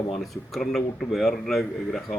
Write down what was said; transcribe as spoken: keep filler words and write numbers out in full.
ശുക്രന്റെ കൂട്ട് വേറൊരു ഗ്രഹം.